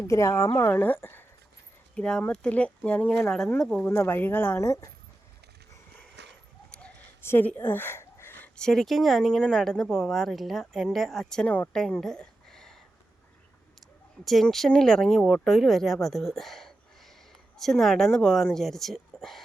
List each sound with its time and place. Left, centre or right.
0.1 s speech: left
0.7 s speech: left
2.0 s speech: centre
3.8 s speech: left
6.7 s a sound: centre
7.2 s a sound: left
8.5 s speech: centre
11.4 s speech: left
11.7 s a sound: centre
14.2 s speech: centre